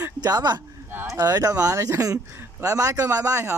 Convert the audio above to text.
ចាប់អើយទៅបានអញ្ចឹងបាយបាយកូនបាយបាយ។